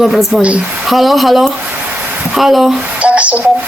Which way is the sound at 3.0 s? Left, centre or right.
Right.